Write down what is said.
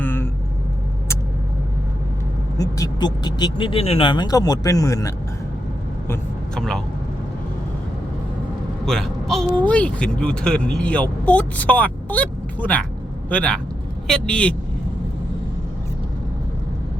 จิกจุกจิกจิกนิดๆหน่อยๆมันก็หมดเป็นหมื่นอ่ะ คุณคำเรา พูดอ่ะโอ้ยขึ้นยูเทิร์นเลี้ยวปุ๊ดสอดปึ๊ดพูดอ่ะเพื่อนอ่ะเฮ็ดดี